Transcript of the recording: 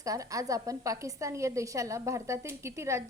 नमस्कार, आज आपण पाकिस्तान या देशाला भारतातील किती राज्य